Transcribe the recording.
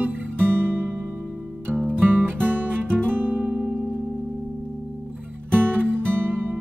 (no speech)